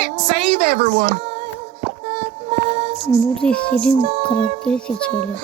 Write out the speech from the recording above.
Save everyone. Burada istediğim karakteri seçelim.